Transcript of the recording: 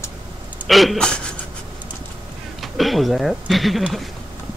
What was that?